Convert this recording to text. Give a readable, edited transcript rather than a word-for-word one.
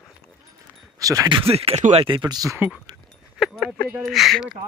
سُہ رَٹِوٕ تُہۍ، کَڑِو اَتے پٮ۪ٹھ زُو۔